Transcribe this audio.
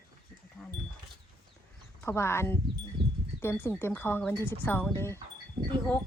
สิบ่ทัน เพราะว่าอันเตรียมสิ่งเตรียมของกับวันที่12เด้ ที่6